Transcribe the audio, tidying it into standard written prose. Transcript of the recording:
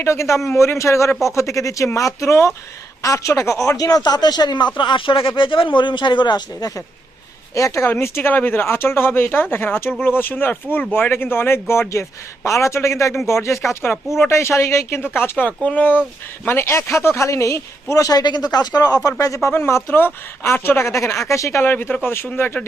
এটাও কিন্তু আমি মরিয়ম শাড়ি ঘরের পক্ষ থেকে দিচ্ছি মাত্র 800 টাকা। অরিজিনাল তাঁতের শাড়ি মাত্র 800 টাকা পেয়ে যাবেন মরিয়ম শাড়ি ঘরে আসলে। দেখেন এই একটা কালার, মিষ্টি কালার ভিতরে আঁচলটা হবে এটা। দেখেন আঁচলগুলো কত সুন্দর, আর ফুল বডিটা কিন্তু অনেক গর্জিয়াস। পাড় আঁচলটা কিন্তু একদম গর্জিয়াস কাজ করা, পুরোটাই শাড়িটাই কিন্তু কাজ করা, কোনো মানে এক হাতও খালি নেই, পুরো শাড়িটা কিন্তু কাজ করা। অফার প্রাইসে পাবেন মাত্র 800 টাকা। দেখেন আকাশি কালারের ভিতরে কত সুন্দর একটা।